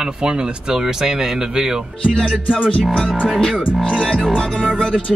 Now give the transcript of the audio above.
The formula still. We were saying that in the video. She like to tell me she probably couldn't hear her. She like to walk on my rugged.